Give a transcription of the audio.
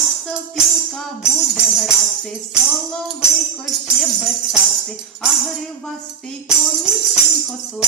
Сопілка буде грати, соловейко щебетати, а гривастий конюченько.